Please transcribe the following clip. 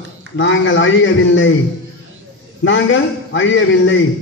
நாங்கள் அழியவில்லை, நாங்கள் அழியவில்லை.